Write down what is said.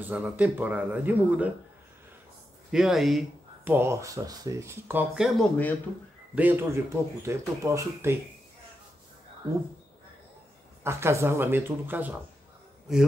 Na temporada de muda, e aí possa ser que qualquer momento, dentro de pouco tempo, eu posso ter o acasalamento do casal. Eu